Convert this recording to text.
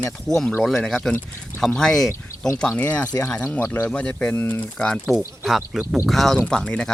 เนี่ยท่วมล้นเลยนะครับ จนทำให้ตรงฝั่งนี้เสียหายทั้งหมดเลยว่าจะเป็นการปลูกผักหรือปลูกข้าวตรงฝั่งนี้นะครับ